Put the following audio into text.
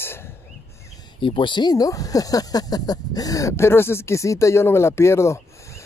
Y pues sí, ¿no? Pero es exquisita y yo no me la pierdo.